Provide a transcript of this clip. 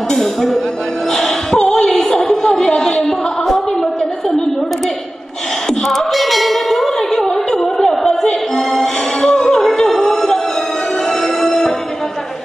ಮಗಳೊಬ್ಬಳು police ಅಧಿಕಾರಿಯಾಗಲೆಂಬ ಆ ನಿಮ್ಮ ಕನಸನ್ನು ನೋಡದೆ ಹಾಗೆ ನನ್ನಿಂದ ದೂರಾಗಿ ಹೊರಟು ಹೋದ್ರ ಅಪ್ಪಾಜಿ, ಹೊರಟು ಹೋದ್ರ.